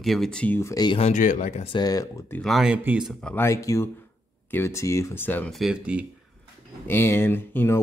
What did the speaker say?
Give it to you for 800. Like I said, with the lion piece, if I like you, give it to you for 750. And, you know,